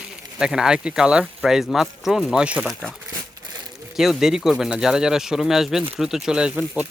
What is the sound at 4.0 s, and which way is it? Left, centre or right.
Speech, centre.